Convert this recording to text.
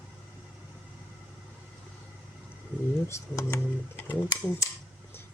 Є, встановимо батарейку.